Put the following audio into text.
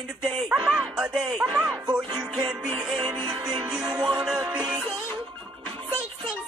Of day, a day, for you can be anything you wanna be. Sing, sing, sing.